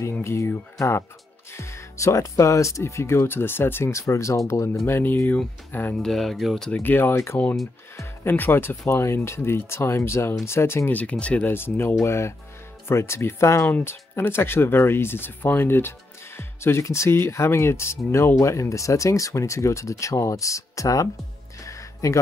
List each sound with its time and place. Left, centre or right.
0.2 s speech: left
5.9 s speech: centre
6.7 s speech: left
10.9 s speech: left
11.5 s speech: left
13.7 s speech: left
21.6 s a sound: left